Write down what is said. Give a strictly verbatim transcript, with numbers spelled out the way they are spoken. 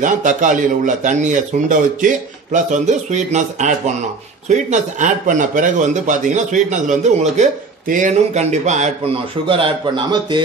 தான் தக்காளியில் உள்ள தண்ணியை சுண்ட வச்சு ப்ளஸ் வந்து ஸ்வீட்னஸ் ஆட் பண்ணணும். ஸ்வீட்னஸ் ஆட் பண்ண பிறகு வந்து பார்த்தீங்கன்னா ஸ்வீட்னஸில் வந்து உங்களுக்கு தேனும் கண்டிப்பாக ஆட் பண்ணணும். சுகர் ஆட் பண்ணாமல் தே.